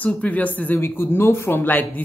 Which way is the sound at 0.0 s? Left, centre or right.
Left.